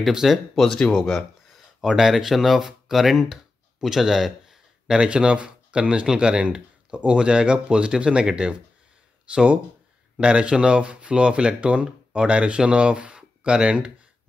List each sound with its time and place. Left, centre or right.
0.1 s speech: centre
0.7 s speech: left
1.1 s speech: centre
3.8 s a sound: centre
4.9 s speech: right